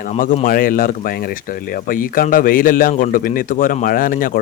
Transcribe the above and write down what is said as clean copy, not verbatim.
നമുക്ക് മഴ എല്ലാവർക്കും ഭയങ്കര ഇഷ്ടമല്ലേ? അപ്പോൾ ഈ കണ്ട വെയിലെല്ലാം കൊണ്ട് പിന്നെ ഇതുപോലെ മഴ നനഞ്ഞാൽ.